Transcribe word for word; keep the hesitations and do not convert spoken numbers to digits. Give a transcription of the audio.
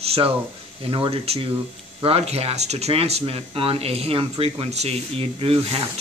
So in order to broadcast, to transmit on a ham frequency, you do have